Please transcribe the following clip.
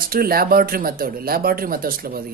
Next laboratory method. Laboratory மெத்தட்ஸில் பார்த்தீங்கன்னா.